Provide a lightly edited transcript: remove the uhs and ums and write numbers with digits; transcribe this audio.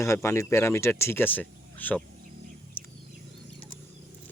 হয় পানির প্যারামিটার ঠিক আছে সব।